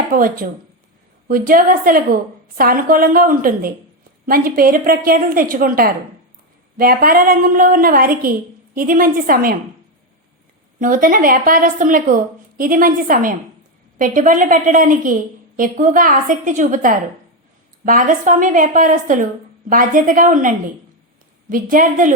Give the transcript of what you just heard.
చెప్పవచ్చు. ఉద్యోగస్తులకు సానుకూలంగా ఉంటుంది. మంచి పేరు ప్రఖ్యాతులు తెచ్చుకుంటారు. వ్యాపార రంగంలో ఉన్న వారికి ఇది మంచి సమయం. నూతన వ్యాపారస్తులకు ఇది మంచి సమయం. పెట్టుబడులు పెట్టడానికి ఎక్కువగా ఆసక్తి చూపుతారు. భాగస్వామ్య వ్యాపారస్తులు బాధ్యతగా ఉండండి. విద్యార్థులు.